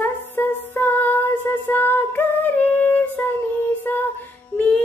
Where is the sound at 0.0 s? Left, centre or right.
Left.